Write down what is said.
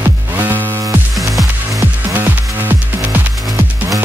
(no speech)